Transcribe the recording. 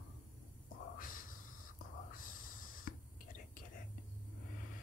Close, close. Get it, get it.